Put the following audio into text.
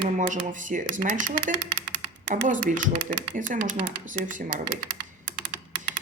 Ми можемо всі зменшувати або збільшувати. І це можна зі всіма робити.